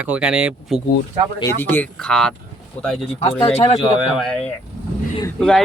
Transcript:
দেখো এখানে পুকুর, এদিকে খাদ, কোথায় যদি পড়ে যায় কিছু হবে না ভাই।